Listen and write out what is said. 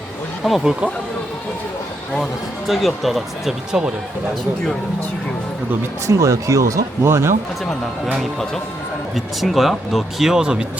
한번 볼까? 와, 나 진짜 귀엽다. 나 진짜 미쳐버려. 미친 귀여워, 미친 귀여워. 야, 너 미친 거야, 귀여워서? 뭐하냐? 하지만 난 고양이 파죠? 미친 거야? 너 귀여워서 미쳐.